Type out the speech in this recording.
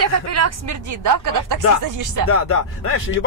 Капеляк смердит, да, когда в такси садишься? Да. Знаешь, любая.